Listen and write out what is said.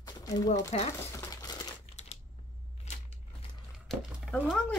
And well packed. Along with